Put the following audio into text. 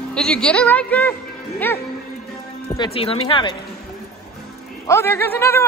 Did you get it, Riker? Here. Fritzy, let me have it. Oh, there goes another one.